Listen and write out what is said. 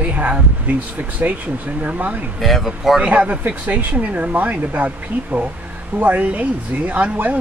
They have these fixations in their mind. They have a part They have a fixation in their mind about people who are lazy, unwell.